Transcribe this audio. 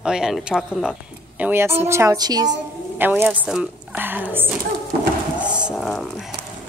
Oh yeah, and chocolate milk. And we have some chow cheese, and we have some.